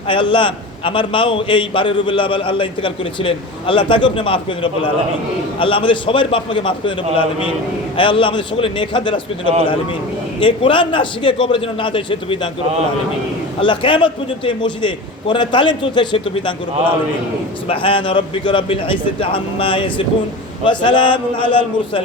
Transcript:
আয় আল্লাহ, আমার মাও এই 12 রবিউল আউয়াল আল্লাহ ইন্তেকাল করেছিলেন, আল্লাহ তাকে আপনি মাফ করে দিন রব্বুল আলামিন। আল্লাহ আমাদের সবার বাপ মাকে মাফ করে দিন রব্বুল আলামিন। আয় আল্লাহ, আমাদের সকলে নেক হাত দারাজ করে দিন রব্বুল আলামিন। এই কোরআন না শিখে কবরে যেন না যায় সে তৌফিক দান করুন রব্বুল আলামিন। আল্লাহ কিয়ামত পর্যন্ত এই মসজিদে কোরআনের তালিম চলছে সে তৌফিক দান করুন রব্বুল আলামিন। সুবহান রাব্বিকা রাব্বিল ইজ্জাতি আম্মা ইয়াসিফুন ওয়া সালামুন আলাল মুরসালিন।